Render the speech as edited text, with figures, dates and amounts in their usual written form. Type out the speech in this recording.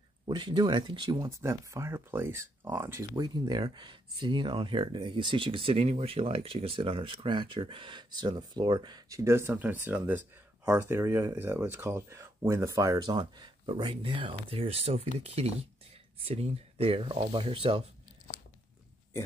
What is she doing? I think she wants that fireplace on. She's waiting there, sitting on here. You see, she can sit anywhere she likes. She can sit on her scratcher, sit on the floor. She does sometimes sit on this hearth area. Is that what it's called? When the fire's on. But right now, there's Sophie the kitty sitting there all by herself.